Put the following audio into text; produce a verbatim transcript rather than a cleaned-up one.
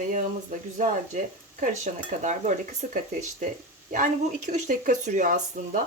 Yağımızla güzelce karışana kadar böyle kısık ateşte. Yani bu iki üç dakika sürüyor aslında.